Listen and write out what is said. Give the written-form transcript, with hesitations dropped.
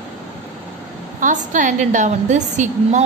ആ സ്ട്രാൻഡ് ഉണ്ടാവുന്നത് സിഗ്മ.